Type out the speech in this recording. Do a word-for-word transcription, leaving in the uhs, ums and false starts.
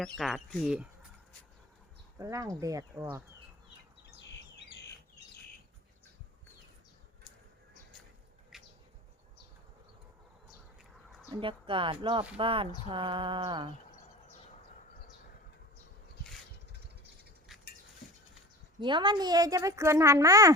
ยากาศที่ กำลังแดดออก บรรยากาศรอบบ้านค่ะ เดี๋ยวมันนี่จะไปเขื่อนหันมา